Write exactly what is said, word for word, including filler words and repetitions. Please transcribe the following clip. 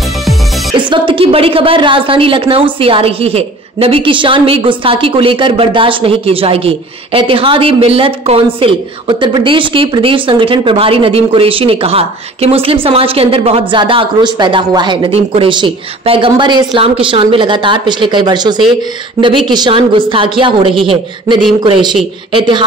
इस वक्त की बड़ी खबर राजधानी लखनऊ से आ रही है। नबी की शान में गुस्ताखी को लेकर बर्दाश्त नहीं की जाएगी। एत्तेहाद मिल्लत कौंसिल उत्तर प्रदेश के प्रदेश संगठन प्रभारी नदीम कुरैशी ने कहा कि मुस्लिम समाज के अंदर बहुत ज्यादा आक्रोश पैदा हुआ है। नदीम कुरैशी पैगंबर इस्लाम की शान में लगातार पिछले कई वर्षों से नबी की शान गुस्ताखियां हो रही है। नदीम कुरैशी।